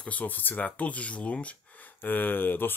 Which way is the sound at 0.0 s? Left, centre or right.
Left.